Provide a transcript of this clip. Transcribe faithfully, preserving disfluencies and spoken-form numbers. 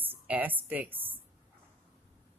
Aspects.